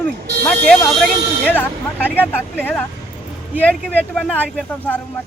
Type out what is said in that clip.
మాకేం అవరగింపు లేదా? మాకు అడిగాను తక్కువ లేదా? ఏడికి పెట్టమన్నా ఆడికి పెడతాం సారు. మాకు.